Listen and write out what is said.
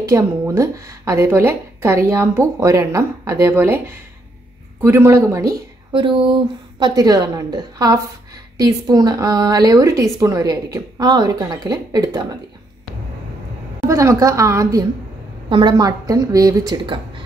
3, അതേപോലെ കറിയാമ്പൂ ഒരെണ്ണം, അതേപോലെ കുരുമുളക് മണി ഒരു 10-20 എണ്ണം ഉണ്ട്. ഹാഫ് ടീസ്പൂൺ അല്ലെ ഒരു ടീസ്പൂൺ വരെ ആയിരിക്കും. ആ ഒരു കണക്കിൽ എടുത്താൽ മതി. അപ്പോൾ നമുക്ക് ആദ്യം നമ്മുടെ മട്ടൺ വേവിച്ചെടുക്കാം.